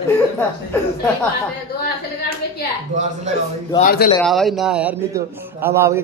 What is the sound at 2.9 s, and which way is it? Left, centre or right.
Speech, right.